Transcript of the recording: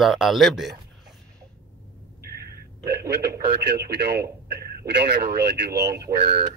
I live there. With the purchase, we don't ever really do loans where